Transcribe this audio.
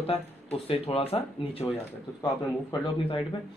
होता है तो उससे थोड़ा सा नीचे हो जाता है। तो उसको आपने मूव कर लो अपनी साइड पे।